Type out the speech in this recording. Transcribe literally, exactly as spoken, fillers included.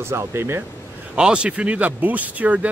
Out. Amen. Also, if you need a boost your